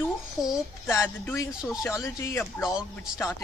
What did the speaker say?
Do hope that the Doing Sociology, a blog which started